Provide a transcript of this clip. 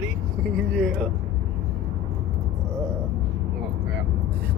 Yeah. Oh, crap.